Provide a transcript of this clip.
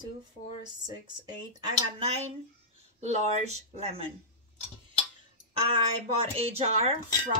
2, 4, 6, 8. I got 9 large lemon. I bought a jar from